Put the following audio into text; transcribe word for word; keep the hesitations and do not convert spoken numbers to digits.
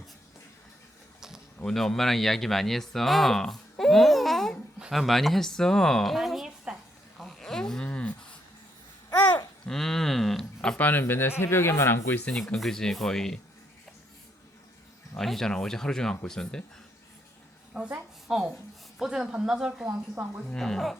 오늘 엄마랑 이야기 많이 했어. 어? 아, 많이 했어. 많이 했어. 음. 음. 아빠는 맨날 새벽에만 안고 있으니까 그지 거의. 아니잖아. 어제 하루 종일 안고 있었는데. 어제? 어. 어제는 반나절 동안 계속 안고 있었잖아. 음.